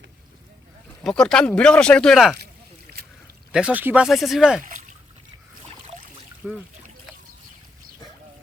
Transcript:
বকর টান ভিডিও করছ তুই এটা দেখছস কি মাছ আইছে সেটা।